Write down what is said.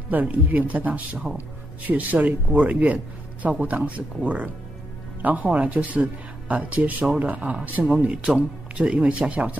乐仁医院在那时候去设立孤儿院，照顾当时孤儿。然后后来就是接收了圣功女中，就是因为夏校长。